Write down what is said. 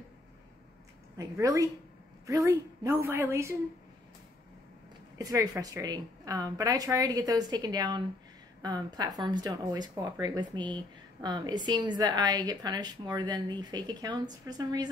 Like, really? Really? No violation? It's very frustrating. But I try to get those taken down. Platforms don't always cooperate with me. It seems that I get punished more than the fake accounts for some reason.